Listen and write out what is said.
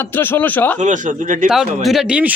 মাত্র 1600। 1600, দুটা ডিম। তাও দুইটা ডিম।